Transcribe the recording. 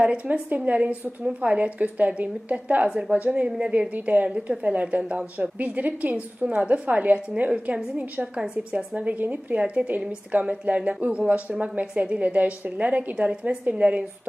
İdarəetmə Sistemləri İnstitutunun fəaliyyət göstərdiyi müddətdə Azərbaycan elminə verdiyi dəyərli töhfələrdən danışıb. Bildirib ki, institutun adı fəaliyyətini ölkəmizin inkişaf konsepsiyasına və yeni prioritet elmi istiqamətlərinə uyğunlaşdırmaq məqsədi ilə dəyişdirilərək İdarəetmə Sistemləri İnstitutu.